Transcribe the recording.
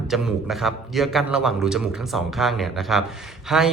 จมูกนะครับ เยื่อกั้นระหว่างรูจมูกทั้งสองข้างเนี่ยนะครับ ให้